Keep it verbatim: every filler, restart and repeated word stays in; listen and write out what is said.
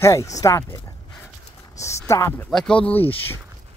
Hey, stop it. Stop it. Let go of the leash.